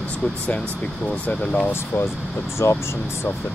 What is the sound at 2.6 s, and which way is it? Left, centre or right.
Speech, left.